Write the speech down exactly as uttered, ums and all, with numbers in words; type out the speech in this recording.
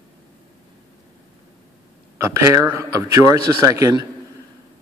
A pair of George the Second.